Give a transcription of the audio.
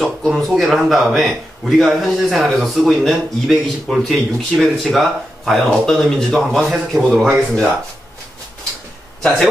조금 소개를 한 다음에 우리가 현실 생활에서 쓰고 있는 220V의 60Hz가 과연 어떤 의미인지도 한번 해석해 보도록 하겠습니다. 자,